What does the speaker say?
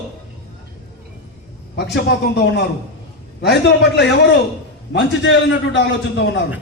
పక్షపాతంతో ఉన్నారు, రైతుల పట్ల ఎవరు మంచి చేయాలన్నటువంటి ఆలోచనతో ఉన్నారు.